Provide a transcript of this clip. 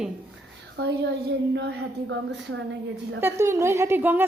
ওই যে নৈহাটি গঙ্গা স্নানে গেছিলাম। তা তুই নৈহাটি গঙ্গা।